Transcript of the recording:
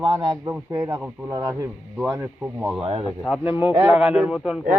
মান একদম সেই রকম তুলা রাশি দোয়ানে খুব মজা হয় দেখে। আপনি মুখ লাগানোর মতন।